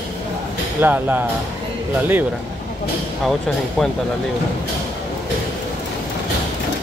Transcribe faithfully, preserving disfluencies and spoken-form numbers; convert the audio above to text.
La, la, la libra. A ocho cincuenta la libra.